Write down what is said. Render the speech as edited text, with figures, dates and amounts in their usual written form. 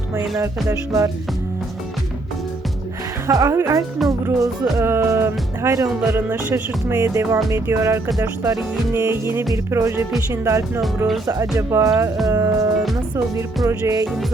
Unutmayın arkadaşlar. Alp Novruz hayranlarını şaşırtmaya devam ediyor arkadaşlar. Yine yeni bir proje peşinde Alp Novruz. Acaba nasıl bir projeye imza